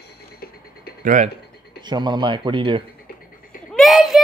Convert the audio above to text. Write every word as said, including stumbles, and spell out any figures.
Go ahead. Show them on the mic. What do you do?